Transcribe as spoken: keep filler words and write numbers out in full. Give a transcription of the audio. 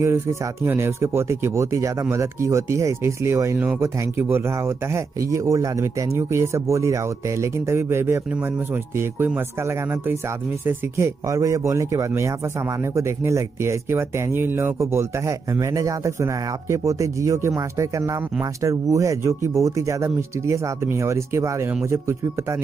और उसके साथियों ने उसके पोते की बहुत ही ज्यादा मदद की होती है, इसलिए वह इन लोगों को thank you बोल रहा होता है। ये ओल्ड आदमी तेन्यू को ये सब बोल ही रहा होता है, लेकिन तभी बेबे अपने मन में सोचती है कोई मस्का लगाना तो इस आदमी से सीखे। और वो ये बोलने के बाद में यहाँ पर सामान्य को देखने लगती है। इसके बाद तेन्यू इन लोगों को बोलता है, मैंने जहाँ तक सुना है आपके पोते जियो के मास्टर का नाम मास्टर वू है, जो की बहुत ही ज्यादा मिस्टीरियस आदमी है और इसके बारे में मुझे कुछ भी पता नहीं।